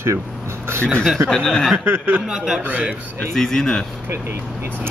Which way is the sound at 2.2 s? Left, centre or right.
Centre.